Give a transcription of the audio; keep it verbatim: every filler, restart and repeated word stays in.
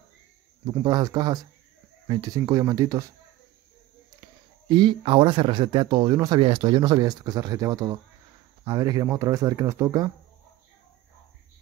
Voy a comprar esas cajas. veinticinco diamantitos. Y ahora se resetea todo. Yo no sabía esto, yo no sabía esto, que se reseteaba todo. A ver, giramos otra vez a ver qué nos toca.